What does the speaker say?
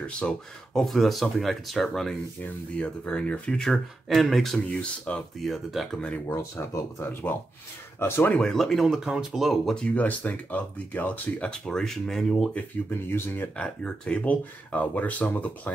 So hopefully that's something I can start running in the very near future and make some use of the Deck of Many Worlds to help out with that as well. So anyway, let me know in the comments below, what do you guys think of the Galaxy Exploration Manual if you've been using it at your table? What are some of the